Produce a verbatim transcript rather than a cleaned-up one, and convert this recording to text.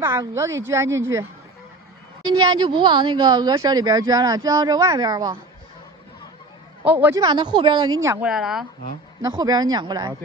把鹅给圈进去。今天就不往那个鹅舍里边圈了，圈到这外边吧。我我去把那后边的给撵过来了啊！啊，那后边的撵过来。